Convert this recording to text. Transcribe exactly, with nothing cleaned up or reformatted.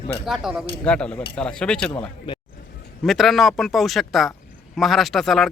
बरं. गाठावला बैल. गाठावलं. बरं, चला, शुभेच्छा तुम्हाला. मित्रांनो, आपण पाहू शकता महाराष्ट्राचा लाड.